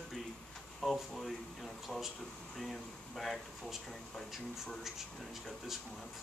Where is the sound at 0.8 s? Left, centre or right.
Centre.